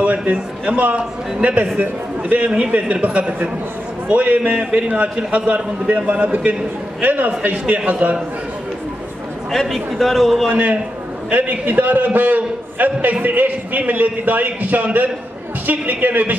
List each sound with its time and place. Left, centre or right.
0.0 s a man's voice: right
4.6 s a man's voice: centre; by 8.2 s right
9.5 s a man's voice: centre
10.5 s a man's voice: right